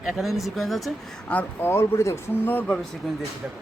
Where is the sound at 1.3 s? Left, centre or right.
Left.